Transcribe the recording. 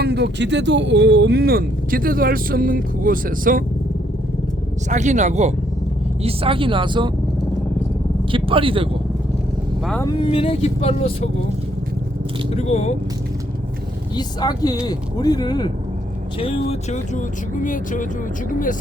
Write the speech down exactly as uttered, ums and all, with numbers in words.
도 기대도 없는, 기대도 할 수 없는 그곳에서 싹이 나고, 이 싹이 나서 깃발이 되고 만민의 깃발로 서고, 그리고 이 싹이 우리를 죄의 저주, 죽음의 저주, 죽음의